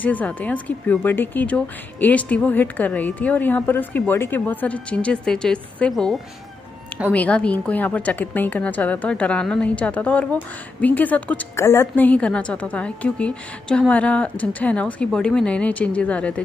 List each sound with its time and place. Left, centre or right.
0.0 s a woman's voice: centre